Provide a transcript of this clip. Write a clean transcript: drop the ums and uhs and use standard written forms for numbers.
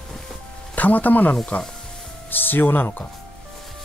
たまたまなのか、仕様なのか。